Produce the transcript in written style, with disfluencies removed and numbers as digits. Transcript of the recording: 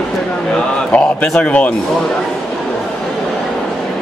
Oh, besser geworden.